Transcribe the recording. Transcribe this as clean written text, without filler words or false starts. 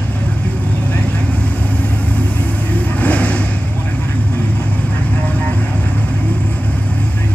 Number 2 elimination.